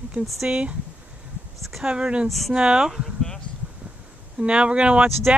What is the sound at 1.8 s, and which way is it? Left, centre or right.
Speech, right.